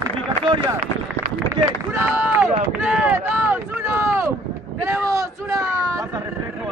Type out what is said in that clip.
Clasificatoria. Ok. 1, 3, 2, 1. Tenemos una. Pasa reflejo.